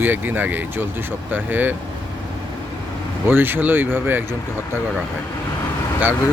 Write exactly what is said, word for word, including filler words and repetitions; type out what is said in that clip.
দুই একদিন আগে চলতি সপ্তাহে বরিশালেও এইভাবে একজনকে হত্যা করা হয়। তার বিরুদ্ধে।